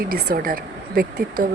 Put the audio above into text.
Disorder, വ്യക്തിത്വ.